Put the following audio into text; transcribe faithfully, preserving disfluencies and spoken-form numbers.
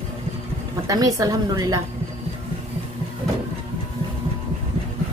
Matamis, alhamdulillah.